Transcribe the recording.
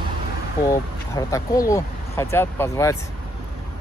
По протоколу хотят позвать.